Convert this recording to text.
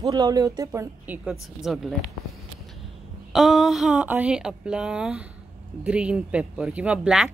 भरपूर लावले होते, पण एकच जगले. हा आहे आपला ग्रीन पेपर किंवा ब्लॅक.